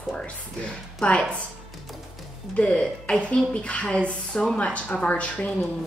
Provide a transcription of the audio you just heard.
Course. Yeah. But I think because so much of our training